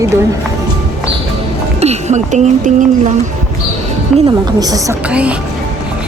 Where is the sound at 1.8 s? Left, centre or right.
Right.